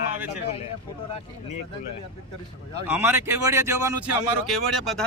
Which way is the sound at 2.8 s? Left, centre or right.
Centre.